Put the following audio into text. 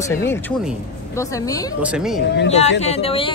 12.000, Chuni. ¿12.000? 12.000. Ya, gente, voy a